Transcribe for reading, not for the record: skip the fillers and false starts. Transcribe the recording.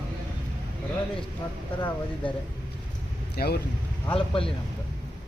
ಪರವಾಗಿಲ್ಲ, ಇಷ್ಟು ಮಾತ್ರ ಓದಿದ್ದಾರೆ. ಯಾವ ಊರು? ಆಲಪಲ್ಲಿ ನಮ್ಮದು.